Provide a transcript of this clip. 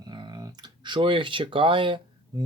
Що їх чекає?